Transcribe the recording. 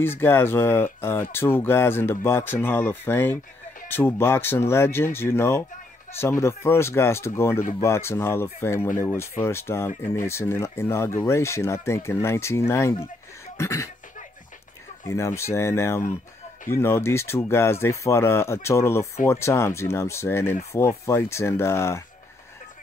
These guys were two guys in the Boxing Hall of Fame, two boxing legends, you know. Some of the first guys to go into the Boxing Hall of Fame when it was first in its inauguration, I think in 1990. You know what I'm saying? You know, these two guys, they fought a total of 4 times, you know what I'm saying, in 4 fights, and